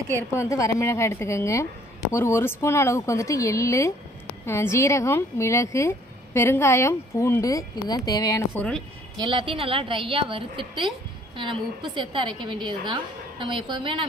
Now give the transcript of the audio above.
ஏற்ப வந்து வரமிளகாய் எடுத்துக்கோங்க. ஒரு ஸ்பூன் அளவுக்கு வந்துட்டு எள்ளு, ஜீரகம், மிளகு, பெருங்காயம், பூண்டு, இதுதான் தேவையான பொருள். எல்லாத்தையும் நல்லா ட்ரையாக வறுத்துட்டு நம்ம உப்பு சேர்த்து அரைக்க வேண்டியது தான். நம்ம எப்போவுமே நான்